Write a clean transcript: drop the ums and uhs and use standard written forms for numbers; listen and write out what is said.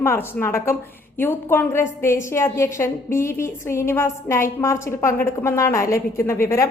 March നടക്കും. Youth Congress ദേശീയ അധ്യക്ഷൻ BV Srinivas night മാർച്ചിൽ പങ്കെടുക്കുമെന്നാണ് ലഭിക്കുന്ന വിവരം.